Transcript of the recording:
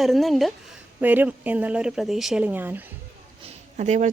വരുന്നുണ്ട്, വരും എന്നുള്ളൊരു പ്രതീക്ഷയിൽ ഞാനും. അതേപോലെ.